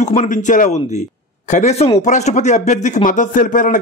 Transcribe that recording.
ఉక్కుమనిపించేలా ఉంది. కనీసం ఉపరాష్ట్రపతి అభ్యర్థికి మద్దతు తెలిపారన్న.